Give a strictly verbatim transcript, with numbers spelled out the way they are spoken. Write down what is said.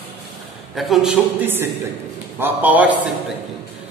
এখন শক্তি সেটটা কি বা পাওয়ার সেটটা কি?